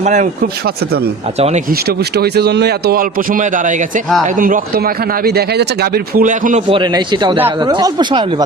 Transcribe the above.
মানে খুব সচেতন। আচ্ছা, অনেক হৃষ্টপুষ্ট হয়েছে জন্যই এত অল্প সময়ে দাঁড়ায় গেছে। হ্যাঁ। একদম রক্ত মাখা নাভি দেখা যাচ্ছে, গাভীর ফুল এখনো পরে নাই, সেটাও দেখা যাচ্ছে। অল্প সময়।